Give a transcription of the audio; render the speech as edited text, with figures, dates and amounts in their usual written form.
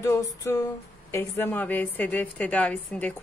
Dostu, egzama ve sedef tedavisinde.